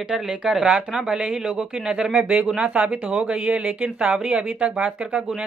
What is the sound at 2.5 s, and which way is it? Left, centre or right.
Speech, right.